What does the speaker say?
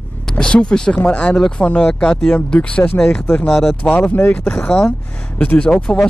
Soef is zeg maar eindelijk van KTM Duke 690 naar de 1290 gegaan. Dus die is ook volwassen.